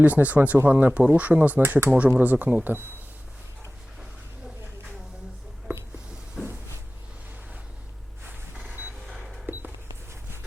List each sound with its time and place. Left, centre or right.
0.0 s speech: right
2.0 s speech: right
6.4 s cupboard open or close: centre
8.6 s a sound: right
9.0 s cash register: centre